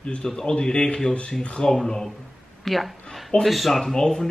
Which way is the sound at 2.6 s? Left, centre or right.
Centre.